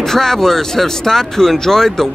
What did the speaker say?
Travelers have stopped to enjoy the